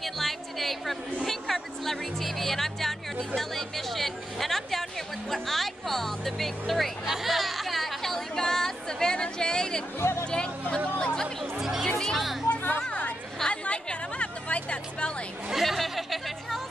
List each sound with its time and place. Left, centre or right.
0.0 s a sound: centre
1.2 s music: centre
3.3 s chatter: centre
5.3 s music: centre
7.1 s chatter: centre
9.9 s music: left
10.2 s chatter: centre
11.5 s music: centre
11.8 s music: centre
12.4 s music: left
12.8 s chatter: left
13.5 s a sound: left
15.5 s music: centre